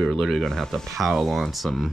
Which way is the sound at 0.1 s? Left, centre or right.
Centre.